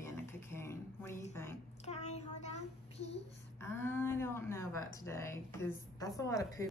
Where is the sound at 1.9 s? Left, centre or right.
Left.